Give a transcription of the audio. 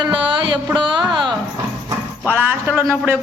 ఎప్పుడో వాళ్ళ హాస్టల్లో ఉన్నప్పుడు.